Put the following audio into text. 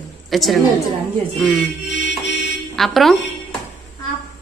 வச்சிருங்க. அங்கேயே வச்சிரு. அப்புறம்?